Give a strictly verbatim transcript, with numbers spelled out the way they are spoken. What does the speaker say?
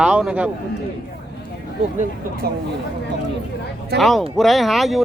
าวนะครับ ลูกนึงตรงตรงอยู่ตรงอยู่ เอาผู้ใดหาอยู่